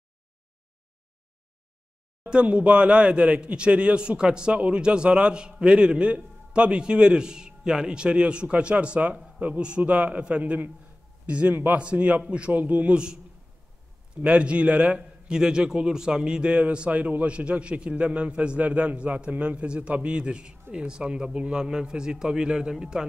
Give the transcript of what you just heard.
Mübalağa ederek içeriye su kaçsa oruca zarar verir mi? Tabii ki verir. Yani içeriye su kaçarsa ve bu su da efendim bizim bahsini yapmış olduğumuz mercilere gidecek olursa, mideye vesaire ulaşacak şekilde menfezlerden, zaten menfezi tabiidir. İnsanda bulunan menfezi tabiilerden bir tanesi.